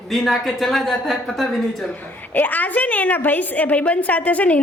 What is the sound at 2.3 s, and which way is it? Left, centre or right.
A woman's voice, left.